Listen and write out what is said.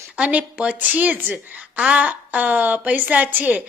અને પછી જ આ પૈસા છે.